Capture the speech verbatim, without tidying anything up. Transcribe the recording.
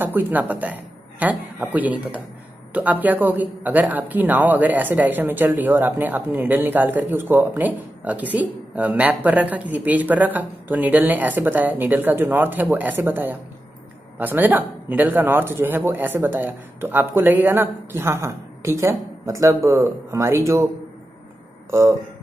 आपको इतना पता है, हैं आपको ये नहीं पता, तो आप क्या कहोगे? अगर आपकी नाव अगर ऐसे डायरेक्शन में चल रही है और आपने अपनी निडल निकाल करके उसको अपने किसी मैप पर रखा, किसी पेज पर रखा, तो निडल ने ऐसे बताया, निडल का जो नॉर्थ है वो ऐसे बताया, बात समझ ना, निडल का नॉर्थ जो है वो ऐसे बताया, तो आपको लगेगा ना कि हाँ हाँ ठीक है, मतलब हमारी जो आ,